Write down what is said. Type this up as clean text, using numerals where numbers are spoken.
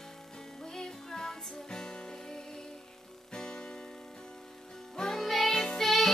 What we've grown to be. One may think.